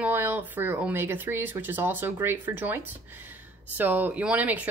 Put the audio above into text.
Oil for your omega-3s, which is also great for joints. So you want to make sure